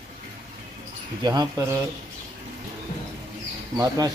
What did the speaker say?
जहाँ पर महात्मा।